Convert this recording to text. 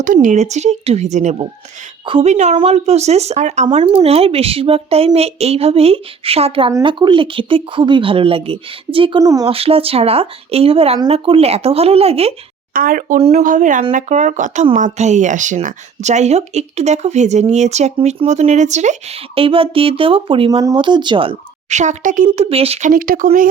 মতো নেড়ে চেড়ে একটু ভেজে নেব। খুবই নর্মাল প্রসেস, আর আমার মনে হয় বেশিরভাগ টাইমে এইভাবেই শাক রান্না করলে খেতে খুবই ভালো লাগে। যে কোনো মশলা ছাড়া এইভাবে রান্না করলে এত ভালো লাগে, আর অন্যভাবে রান্না করার কথা মাথায় আসে না। যাই হোক, একটু দেখো ভেজে নিয়েছি 1 মিনিট মতো নেড়ে চেড়ে। এইবার দিয়ে দেবো পরিমাণ মতো জল। শাকটা কিন্তু বেশ খানিকটা কমে।